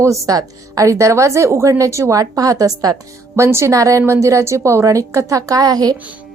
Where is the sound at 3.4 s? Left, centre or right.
Right.